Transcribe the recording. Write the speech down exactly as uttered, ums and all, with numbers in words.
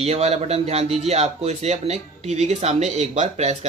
ये वाला बटन ध्यान दीजिए, आपको इसे अपने टीवी के सामने एक बार प्रेस कर।